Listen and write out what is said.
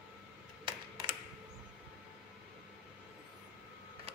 (no speech)